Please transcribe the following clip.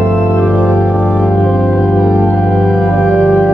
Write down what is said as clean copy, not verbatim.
(no speech)